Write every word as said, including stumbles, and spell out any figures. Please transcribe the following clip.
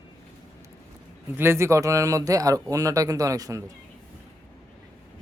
Glazy কটনের মধ্যে, আর ওড়নাটা কিন্তু অনেক সুন্দর।